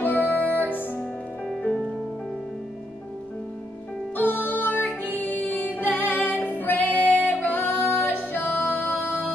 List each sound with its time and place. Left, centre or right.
0.3 s music: left
4.2 s music: left